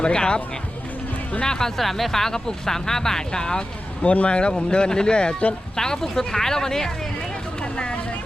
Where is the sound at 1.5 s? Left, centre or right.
Centre.